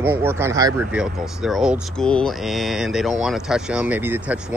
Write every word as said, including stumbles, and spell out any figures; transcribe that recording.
Won't work on hybrid vehicles. They're old school and they don't want to touch them. Maybe they touched